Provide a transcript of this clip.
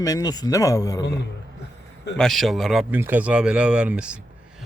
Memnunsun değil mi abi arabadan? 10 numara. Maşallah, Rabbim kaza bela vermesin.